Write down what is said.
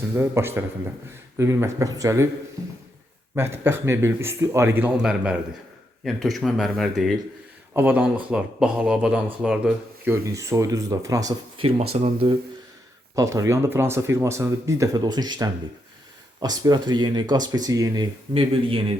Baş tərəfində belə bir mətbəx düzəlib. Mətbəx mebelin üstü orijinal mərmərdir. Yəni tökmə mərmər deyil. Avadanlıqlar bahalı avadanlıqlardır. Gördüyünüz soyuducu da Fransa firmasınındır. Paltar yuyan da Fransa firmasınındır. Bir dəfə də olsun işlənməyib. Aspirator yeni, qaz peçi yeni, mebel yenidir.